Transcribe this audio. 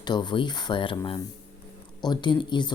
Ферми. Один із